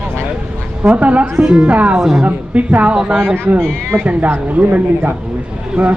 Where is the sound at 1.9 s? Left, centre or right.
Centre.